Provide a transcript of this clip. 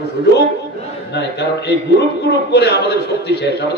সুযোগ নাই, কারণ এই গ্রুপ গ্রুপ করে আমাদের শক্তি শেষ। আমাদের।